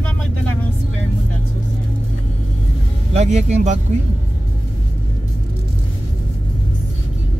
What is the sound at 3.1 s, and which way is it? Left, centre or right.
Speech, right.